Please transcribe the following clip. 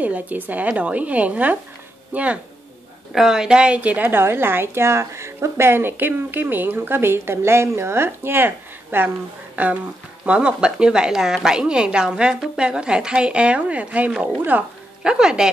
Thì là chị sẽ đổi hàng hết nha. Rồi đây chị đã đổi lại cho búp bê này cái miệng không có bị tèm lem nữa nha. Và mỗi một bịch như vậy là 7.000 đồng ha. Búp bê có thể thay áo nè, thay mũ đồ, rất là đẹp.